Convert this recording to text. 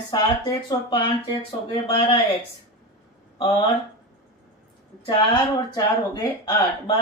7x और 5x हो गए 12x और 4 और 4 हो गए 8।